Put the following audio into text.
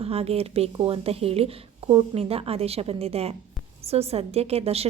ಹಾಗೆ ಇರಬೇಕು ಅಂತ ಹೇಳಿ ಕೋರ್ಟ್ನಿಂದ ಆದೇಶ ಬಂದಿದೆ. ಸೊ ಸದ್ಯಕ್ಕೆ ದರ್ಶನ್.